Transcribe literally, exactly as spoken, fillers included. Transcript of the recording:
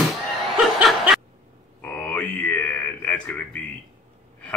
Oh yeah, that's gonna be.